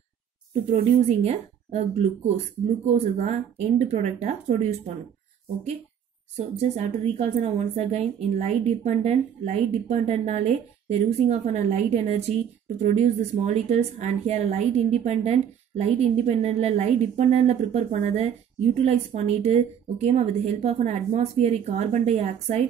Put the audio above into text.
To producing a glucose. Glucose தான் end ப்ராடக்டாக produce பண்ணும். Okay, so just have to recall once again, in light dependent, light dependentனாலே they're using of a light energy to produce these molecules, and here light independent, light independentல light dependentல prepare பண்ணதை utilize பண்ணிட்டு, ஓகேமா, with the help of an atmospheric carbon dioxide.